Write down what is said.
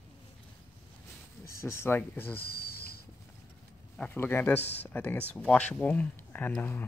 It's just like, this is, after looking at this, I think it's washable and